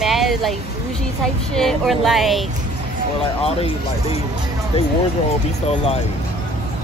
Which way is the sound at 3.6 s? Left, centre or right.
Centre.